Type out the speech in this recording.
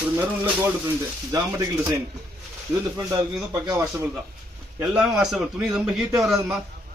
ஒரு மெரூனில் gold print, geometrical design. இது டிஃப்ரெண்ட்டாக இருக்கும். இதுவும் பக்கா வாஷபிள் தான். எல்லாமே வாஷபிள். துணி ரொம்ப ஹீட்டே வராதுமா.